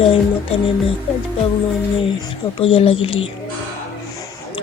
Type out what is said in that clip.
માતાને બાબુ પગે લાગી લઈએ.